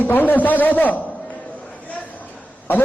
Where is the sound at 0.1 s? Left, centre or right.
Left.